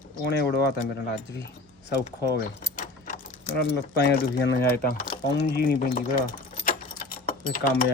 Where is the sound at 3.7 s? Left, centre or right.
Left.